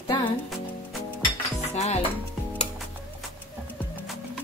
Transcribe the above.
Sal.